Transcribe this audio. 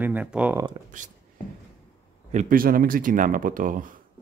Είναι. Ελπίζω να μην ξεκινάμε από το.